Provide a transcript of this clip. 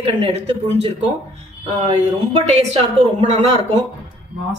கண்ணு எடுத்து புழிஞ்சிருக்கோம். இது ரொம்ப டேஸ்டாக இருக்கும், ரொம்ப நல்லா இருக்கும்.